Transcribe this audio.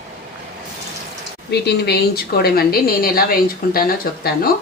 వీటిని వేయించుకోవడం అండి. నేను ఎలా వేయించుకుంటానో చెప్తాను.